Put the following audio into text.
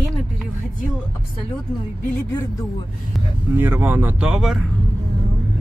Время переводил абсолютную белиберду. Нирвана Tower.